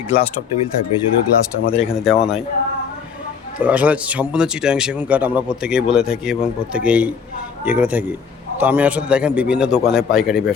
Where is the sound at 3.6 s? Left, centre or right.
Centre.